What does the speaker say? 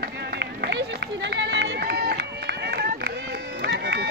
Allez Justine, allez, allez, allez.